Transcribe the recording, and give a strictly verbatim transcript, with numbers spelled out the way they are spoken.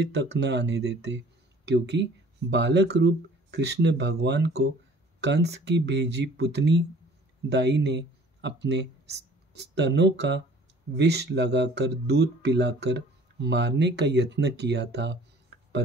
तक न आने देते, क्योंकि बालक रूप कृष्ण भगवान को कंस की भेजी पुतनी दाई ने अपने स्तनों का विष लगाकर दूध पिलाकर मारने का यत्न किया था। पर।